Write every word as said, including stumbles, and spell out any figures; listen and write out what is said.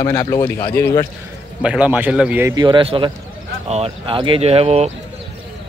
मैंने आप लोगों को दिखा दिया व्यूअर्स, बछड़ा माशाल्लाह वीआईपी हो रहा है इस वक्त। और आगे जो है वो।